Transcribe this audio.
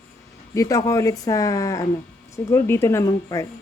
Dito ako ulit sa, ano, siguro dito namang part.